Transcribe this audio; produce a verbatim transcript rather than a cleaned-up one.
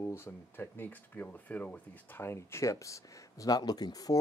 And techniques to be able to fiddle with these tiny chips. I was not looking forward.